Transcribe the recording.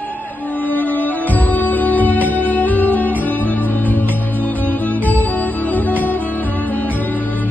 (no speech)